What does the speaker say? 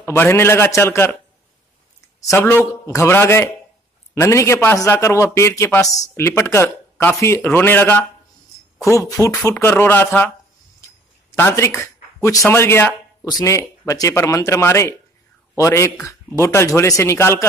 बढ़ने लगा चलकर। सब लोग घबरा गए। नंदिनी के पास जाकर वह पेड़ के पास लिपट कर काफी रोने लगा, खूब फूट फूट कर रो रहा था। तांत्रिक कुछ समझ गया, उसने बच्चे पर मंत्र मारे और एक बोतल झोले से निकालकर।